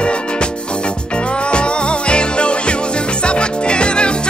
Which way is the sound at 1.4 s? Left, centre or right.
Left.